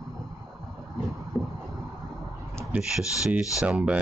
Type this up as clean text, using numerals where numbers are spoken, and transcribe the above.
You should see somewhere.